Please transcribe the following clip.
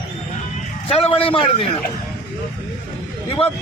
ಚಳವಳಿ ಮಾಡಿದ್ವಿ ನಾವು. ಇವತ್ತು.